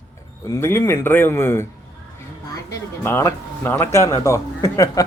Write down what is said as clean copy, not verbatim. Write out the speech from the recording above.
എന്തെങ്കിലും മിണ്ടറേ ഒന്ന്. നാണക്കാരനാട്ടോ.